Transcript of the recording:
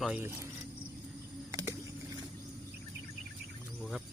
ปล่อย ดูครับ